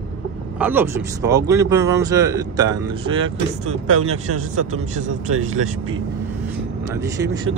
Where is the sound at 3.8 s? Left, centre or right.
Right.